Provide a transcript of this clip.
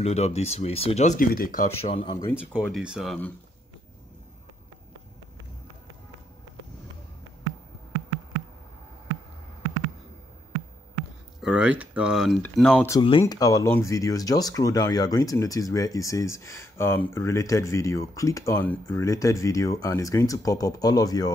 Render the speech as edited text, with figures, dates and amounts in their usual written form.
Load up this way. So just give it a caption. I'm going to call this all right, and now to link our long videos, just scroll down. You are going to notice where it says related video. Click on related video and it's going to pop up all of your